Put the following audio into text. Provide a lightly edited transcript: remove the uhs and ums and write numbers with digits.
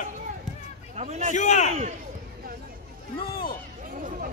Та виноси! Ну!